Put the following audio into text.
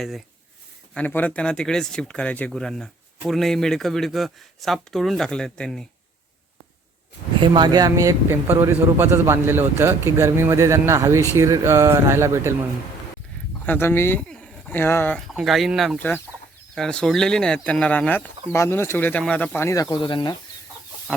आणि परत त्यांना तिकडेच शिफ्ट करायचे गुरांना. पूर्ण हे मिडकं बिडकं साप तोडून टाकलं आहेत त्यांनी. हे मागे आम्ही एक टेम्पररी स्वरूपाचंच बांधलेलं होतं की गरमीमध्ये त्यांना हवेशीर राहायला भेटेल म्हणून. आता मी ह्या गायींना आमच्या, कारण सोडलेली नाही आहेत त्यांना रानात, बांधूनच ठेवले, त्यामुळे आता पाणी दाखवतो त्यांना.